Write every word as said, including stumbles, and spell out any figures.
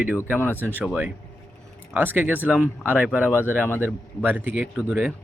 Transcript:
Video. কেমন আছেন সবাই? আজকে গেছিলাম আড়াইপাড়া বাজারে, আমাদের বাড়ি থেকে একটু দূরে।